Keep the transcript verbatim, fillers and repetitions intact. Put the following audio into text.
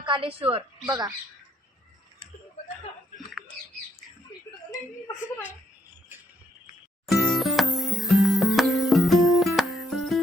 कालेश्वर बघा.